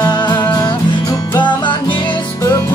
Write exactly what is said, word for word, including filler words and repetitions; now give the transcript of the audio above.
Lupa manis.